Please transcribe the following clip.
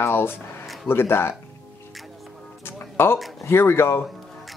Owls. Look at that. Oh, here we go.